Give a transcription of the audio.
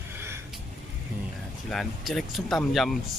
นี่ฮะที่ร้านเจ๊เล็กส้มตำยำ